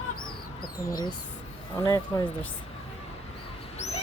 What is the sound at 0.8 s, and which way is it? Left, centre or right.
Speech, centre.